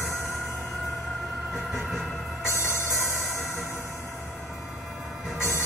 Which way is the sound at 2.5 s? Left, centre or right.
Left.